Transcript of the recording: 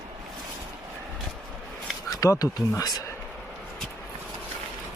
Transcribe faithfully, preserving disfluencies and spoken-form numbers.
Хто тут у нас?